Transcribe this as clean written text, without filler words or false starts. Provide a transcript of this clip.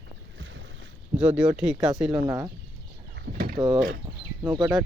যদিও ঠিক আছিল না। তো নৌকাটা।